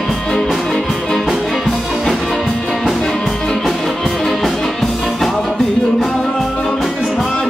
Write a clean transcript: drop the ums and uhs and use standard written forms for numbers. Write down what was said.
I feel my love is high.